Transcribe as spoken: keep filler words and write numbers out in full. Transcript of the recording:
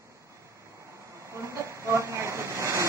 കൊണ്ട് തോരനായിട്ട്.